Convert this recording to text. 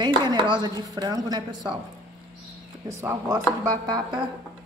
Bem generosa de frango, né, pessoal? O pessoal gosta de batata.